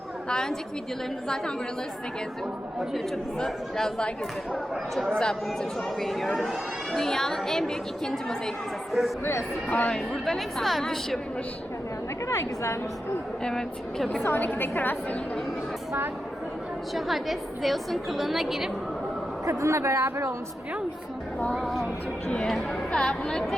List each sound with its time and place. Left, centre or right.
0.3 s speech: centre
3.3 s speech: centre
5.1 s a woman's voice: centre
9.6 s a woman's voice: left
9.9 s a woman's voice: centre
12.3 s a woman's voice: left
13.4 s speech: centre
14.3 s a woman's voice: left
16.9 s a woman's voice: centre
19.5 s speech: right
21.5 s a woman's voice: centre
22.9 s speech: centre